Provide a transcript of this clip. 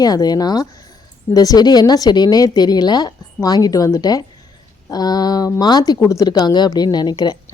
அது ஏன்னா இந்த செடி என்ன செடின்னே தெரியல, வாங்கிட்டு வந்துட்டேன். மாற்றி கொடுத்துருக்காங்க அப்படின்னு நினைக்கிறேன்.